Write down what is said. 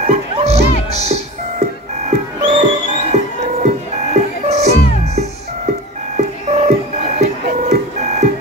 6, 5.